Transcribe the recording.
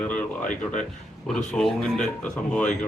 ആയിക്കോട്ടെ, ഒരു സോങ്ങിന്റെ സംഭവം ആയിക്കോട്ടെ.